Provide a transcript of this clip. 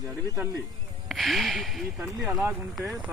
అడవి తల్లి. ఈ తల్లి అలాగుంటే.